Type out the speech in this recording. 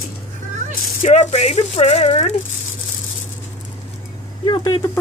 You're a baby bird. You're a baby bird.